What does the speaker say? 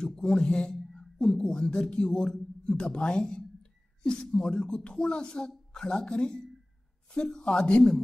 जो कोण हैं उनको अंदर की ओर दबाएं। इस मॉडल को थोड़ा सा खड़ा करें, फिर आधे में।